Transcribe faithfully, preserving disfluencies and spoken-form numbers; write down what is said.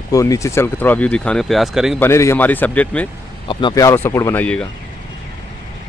आपको नीचे चल के थोड़ा व्यू दिखाने का प्रयास करेंगे। बने रहिए हमारी इस अपडेट में, अपना प्यार और सपोर्ट बनाइएगा।